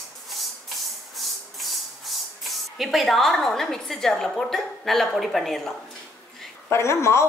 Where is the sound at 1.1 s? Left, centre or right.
Centre.